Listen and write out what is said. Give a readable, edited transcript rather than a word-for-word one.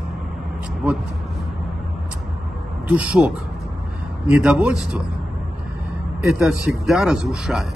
Вот душок недовольства, это всегда разрушает.